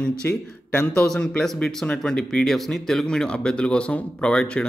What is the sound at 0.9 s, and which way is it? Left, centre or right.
Speech, centre.